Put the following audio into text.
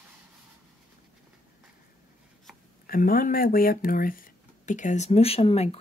I'm on my way up north because Mooshum, my